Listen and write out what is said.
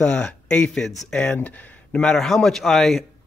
aphids, and no matter how much I